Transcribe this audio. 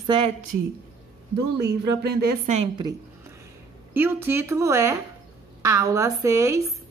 7 do livro Aprender Sempre. E o título é Aula 6.